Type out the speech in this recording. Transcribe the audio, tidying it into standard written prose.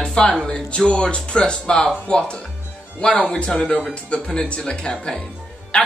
And finally, George pressed by water. Why don't we turn it over to the Peninsula Campaign?